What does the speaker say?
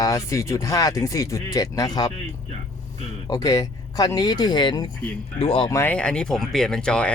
4.5 ถึง 4.7 นะครับ โอเค คันนี้ที่เห็นดูออกไหม อันนี้ผมเปลี่ยนเป็นจอ